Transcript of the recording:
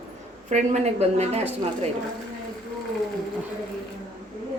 Friend ಮನೆಗೆ ಬಂದಮೇಲೆ ಅಷ್ಟು ಮಾತ್ರ ಇರಬೇಕು.